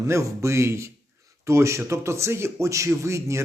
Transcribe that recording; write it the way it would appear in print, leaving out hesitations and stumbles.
Не вбий тощо. Тобто це є очевидні.